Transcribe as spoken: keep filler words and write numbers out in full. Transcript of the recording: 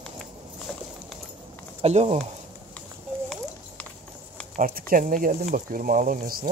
Alo. Evet. Artık kendine geldin bakıyorum, ağlamıyorsun.